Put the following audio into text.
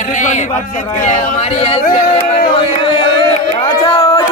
हमारी हेल्प। अच्छा।